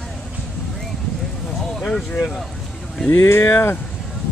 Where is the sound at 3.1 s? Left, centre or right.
Left.